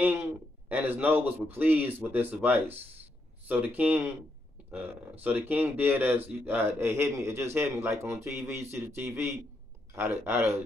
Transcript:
King and his nobles were pleased with this advice. So the king did as it hit me. It just hit me like on TV. You see the TV, how the